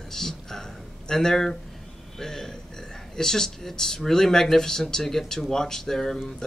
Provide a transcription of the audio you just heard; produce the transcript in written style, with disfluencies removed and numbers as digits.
And it's really magnificent to get to watch them.